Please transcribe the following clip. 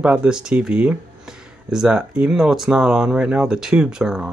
About this TV is that even though it's not on right now, the tubes are on.